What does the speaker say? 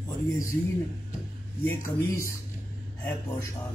और ये जीन, ये कमीज है पोशाक।